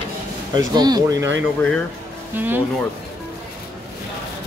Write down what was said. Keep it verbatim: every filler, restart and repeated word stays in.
I just go forty-nine over here. Go north.